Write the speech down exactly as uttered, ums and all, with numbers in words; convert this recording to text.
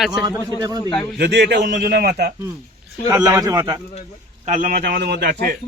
আমার মাথাটা সেটা এখনো দিইনি। যদি এটা অন্যজনের মাথা, কাতলা মাছের মাথা, কাতলা মাছ আমাদের মধ্যে আছে।